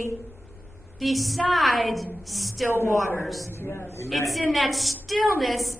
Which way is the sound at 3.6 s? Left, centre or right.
Left.